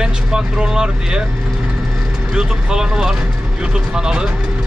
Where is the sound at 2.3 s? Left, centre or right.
Centre.